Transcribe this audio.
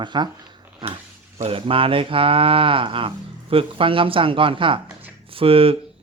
นะคะ อ่ะเปิดมาเลยค่ะ อ่ะฝึกฟังคำสั่งก่อนค่ะ ฝึก